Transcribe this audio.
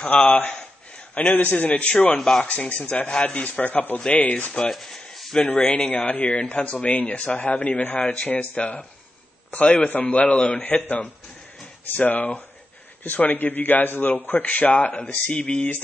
I know this isn't a true unboxing since I've had these for a couple days, but it's been raining out here in Pennsylvania, so I haven't even had a chance to play with them, let alone hit them. So, just want to give you guys a little quick shot of the CeeBees.